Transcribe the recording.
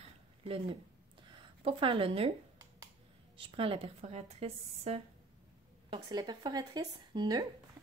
Le nœud. Pour faire le nœud, je prends la perforatrice. Donc, c'est la perforatrice nœud.